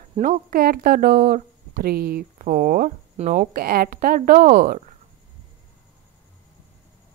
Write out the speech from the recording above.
Knock at the door. 3, 4, knock at the door.